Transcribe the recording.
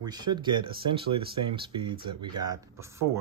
We should get essentially the same speeds that we got before.